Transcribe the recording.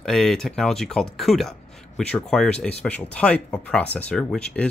A technology called CUDA, which requires a special type of processor, which is